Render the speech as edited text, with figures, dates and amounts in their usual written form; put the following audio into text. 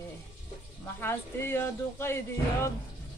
Maxaastiyo duqaydiyo.